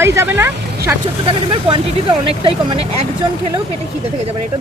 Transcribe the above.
যাবে না। 60-70 টাকা নেবে, কোয়ান্টিটি তো অনেকটাই কম, মানে একজন খেলেও পেটে খিদে থেকে যাবে। এটা।